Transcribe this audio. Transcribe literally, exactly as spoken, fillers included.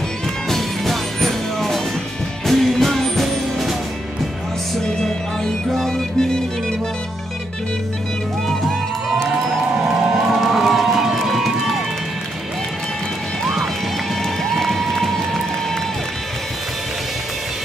Be my girl, be my girl. I said that are you gonna be my girl?